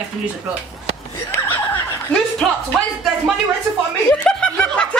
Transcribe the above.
Have to lose a plot. Loose plot. Where's there's money waiting for me?